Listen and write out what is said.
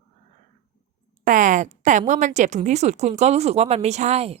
แต่เมื่อมันเจ็บถึงที่สุดคุณก็รู้สึกว่ามันไม่ใช่